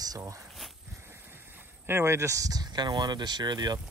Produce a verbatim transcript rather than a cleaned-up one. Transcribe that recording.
So anyway, just kind of wanted to share the up.